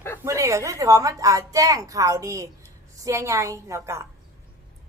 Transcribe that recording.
มื้อนี้ก็คือสิขอมาแจ้งข่าวดี เสี่ยใหญ่แล้วก็